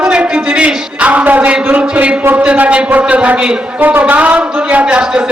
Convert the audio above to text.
একটি জিনিস, আমরা যে দুরূদ শরীফ পড়তে থাকি পড়তে থাকি, কত গান দুনিয়াতে আসতেছে।